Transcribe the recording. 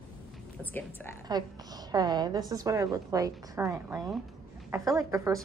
Let's get into that. Okay, this is what I look like currently. I feel like the first